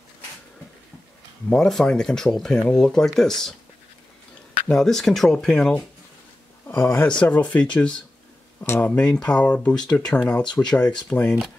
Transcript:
Modifying the control panel will look like this. Now this control panel has several features. Main power, booster, turnouts, which I explained.